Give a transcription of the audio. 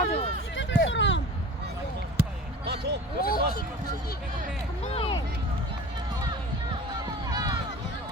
시켜줄 사람. 줘. 옆에 줘. 감독님.